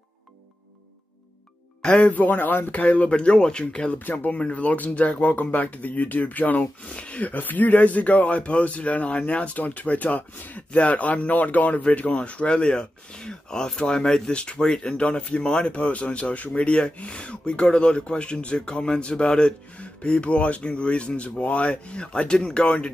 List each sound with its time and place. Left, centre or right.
1.8 s speech: centre
2.0 s speech: left
4.0 s speech: left
4.3 s speech: left